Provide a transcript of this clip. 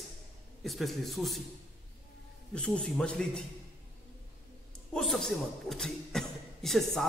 Specially sushi, जो sushi मछली थी वो सबसे महत्वपूर्ण थी। इसे 7